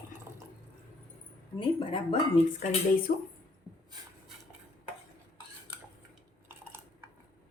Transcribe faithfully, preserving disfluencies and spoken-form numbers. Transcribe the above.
અને બરાબર મિક્સ કરી દઈશું.